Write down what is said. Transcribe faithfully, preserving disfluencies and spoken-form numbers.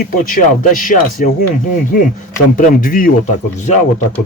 Почав, да щас я гум, гум, гум. Там прям дві отак от взяв, отак от.